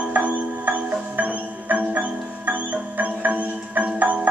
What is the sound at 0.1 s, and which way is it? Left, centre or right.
Music, right.